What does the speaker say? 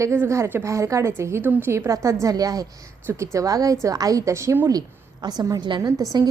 लगेच घराच्या बाहेर काढायचं, ही तुमची प्रथाच झाली आहे. चुकीचं वागायचं, आई तशी मुली, असं म्हटल्यानंतर संगीता.